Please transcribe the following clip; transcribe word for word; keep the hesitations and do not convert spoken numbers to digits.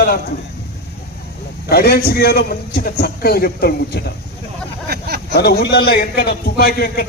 ఆడుతుడు. కడియం శ్రీలో మంచిగా చక్కగా చెప్తాడు ముచ్చట. మన ఊళ్ళల్లో వెనకట తుపాకీ వెంకట.